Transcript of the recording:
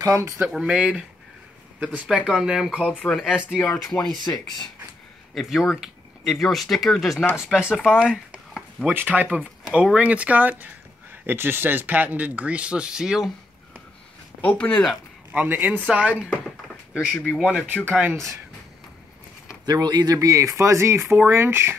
Pumps that were made that the spec on them called for an SDR26. If your sticker does not specify which type of O-ring it's got, it just says patented greaseless seal. Open it up. On the inside, there should be one of two kinds. There will either be a fuzzy 4-inch.